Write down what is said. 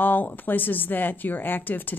All places that you're active today.